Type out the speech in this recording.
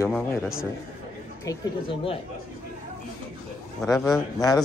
On my way, that's it. Take pictures of what? Whatever matters.